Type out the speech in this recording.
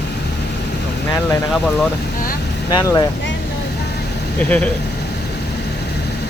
แน่นเลยนะครับบนรถ แน่นเลย แน่นเลยใช่